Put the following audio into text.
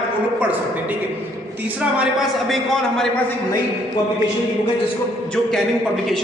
वो लोग पढ़ सकते हैं, ठीक है। तीसरा हमारे पास अब एक और हमारे पास एक नई पब्लिकेशन की बुक है जिसको जो कैनिंग पब्लिकेशन।